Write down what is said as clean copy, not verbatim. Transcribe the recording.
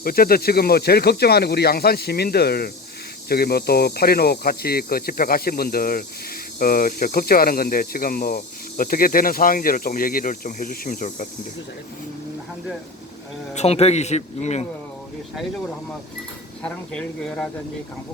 어쨌든 지금 뭐 제일 걱정하는 우리 양산 시민들 저기 뭐 또 8.15 같이 그 집회 가신 분들 저 걱정하는 건데 지금 뭐 어떻게 되는 상황인지를 좀 얘기를 좀 해주시면 좋을 것 같은데. 한데 총 126명. 우리 사회적으로 한번 사랑제일교회라든지 강북.